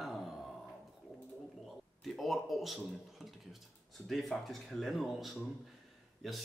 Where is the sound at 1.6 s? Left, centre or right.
Centre.